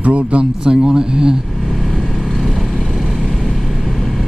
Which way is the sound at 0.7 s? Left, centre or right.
Centre.